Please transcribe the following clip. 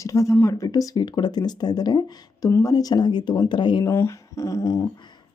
ಆಶೀರ್ವಾದ ಮಾಡಿಬಿಟ್ಟು ಸ್ವೀಟ್ ಕೂಡ ತಿನ್ನಿಸ್ತಾ ಇದ್ದಾರೆ. ತುಂಬಾ ಚೆನ್ನಾಗಿತ್ತು. ಒಂಥರ ಏನೋ.